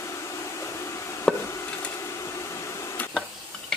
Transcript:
(no speech)